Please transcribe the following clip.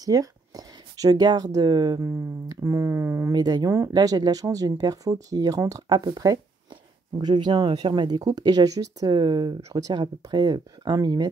Je garde mon médaillon. Là, j'ai de la chance, j'ai une perfo qui rentre à peu près. Donc je viens faire ma découpe et j'ajuste, je retire à peu près 1 mm.